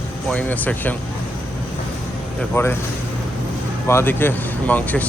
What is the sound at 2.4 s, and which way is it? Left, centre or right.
Speech, centre.